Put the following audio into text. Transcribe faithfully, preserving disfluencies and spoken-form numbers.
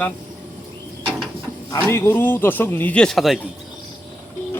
আমি গরু দর্শক নিজে সাজাই দিই।